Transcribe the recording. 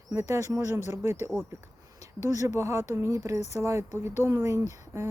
Ми теж можемо зробити опік. Дуже багато мені присилають повідомлень.